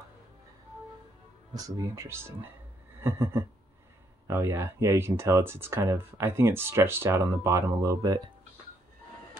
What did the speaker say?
This will be interesting. Oh yeah, you can tell it's kind of, I think it's stretched out on the bottom a little bit.